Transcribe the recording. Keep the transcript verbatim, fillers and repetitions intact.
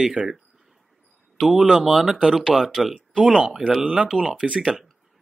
தூலமான கருப்பு ஆற்றல், தூலம், இதெல்லாம் தூலம், பிசிக்கல்.